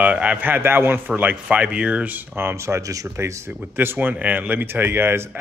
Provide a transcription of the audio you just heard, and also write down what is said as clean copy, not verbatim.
I've had that one for like 5 years, so I just replaced it with this one. And let me tell you guys,